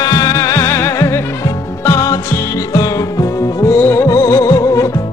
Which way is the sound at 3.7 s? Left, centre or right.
Left.